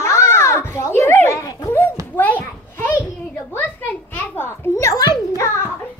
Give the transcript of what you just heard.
No, go away. Go away. I hate you. You're the worst friend ever. No, I'm not.